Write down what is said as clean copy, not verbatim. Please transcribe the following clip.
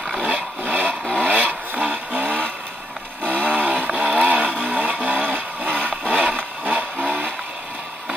(no speech)